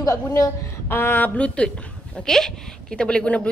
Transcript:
Juga guna Bluetooth. Okey, kita boleh guna Bluetooth.